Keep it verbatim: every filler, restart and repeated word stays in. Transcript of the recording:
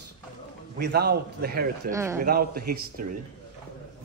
Without the heritage, without the history.